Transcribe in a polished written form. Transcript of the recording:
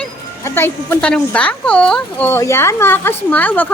At tayo pupunta ng bangko. O, yan mga kasmile. Welcome.